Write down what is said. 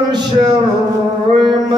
شر.